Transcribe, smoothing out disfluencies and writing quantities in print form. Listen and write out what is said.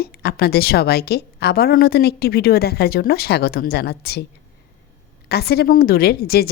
আপনাদের সবাইকে আবারও নতুন একটি ভিডিও দেখার জন্য স্বাগতম জানাচ্ছি। কাছের এবং দূরের যে।